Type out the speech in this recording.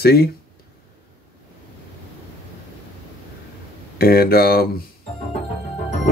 See? And